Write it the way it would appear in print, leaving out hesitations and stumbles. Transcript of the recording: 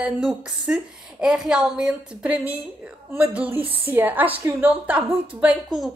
Nuxe é realmente, para mim, uma delícia. Acho que o nome está muito bem colocado.